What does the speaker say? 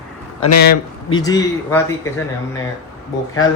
અને બીજી વાત એ કે છે ને, અમને બહુ ખ્યાલ.